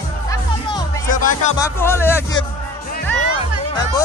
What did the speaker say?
Você vai acabar com o rolê aqui. É boa?